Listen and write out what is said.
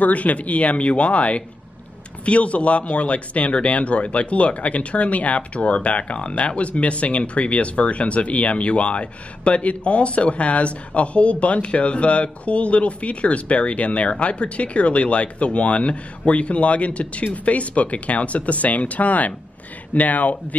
Version of EMUI feels a lot more like standard Android. Like, look, I can turn the app drawer back on. That was missing in previous versions of EMUI. But it also has a whole bunch of cool little features buried in there. I particularly like the one where you can log into two Facebook accounts at the same time. Now,